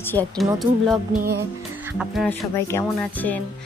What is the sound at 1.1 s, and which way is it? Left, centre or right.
Music, right.